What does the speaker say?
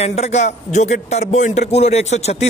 Enter का, जो कि टर्बो इंटरकूलर 136।